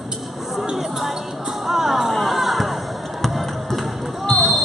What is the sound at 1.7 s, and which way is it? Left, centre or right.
Music, centre.